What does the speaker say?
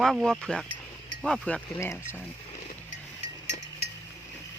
วัวเผือก วัวเผือกที่แม่ว่าซั่น